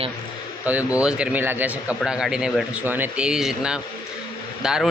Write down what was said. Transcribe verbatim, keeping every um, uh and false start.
તો હવે બહુ જ ગરમી લાગે છે, કપડાં કાઢીને બેઠો છું. અને તેવી જ રીતના દારૂ.